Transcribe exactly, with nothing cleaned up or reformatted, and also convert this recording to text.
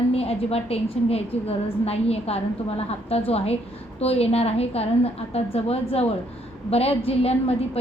अजिबात टेन्शन घ्यायची गरज नाही आहे, कारण तुम्हाला हप्ता जो आहे तो येणार आहे. कारण आता जवळजवळ बऱ्याच जिल्ह्यांमध्ये.